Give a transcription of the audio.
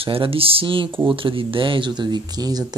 Era de 5, outra de 10, outra de 15, até.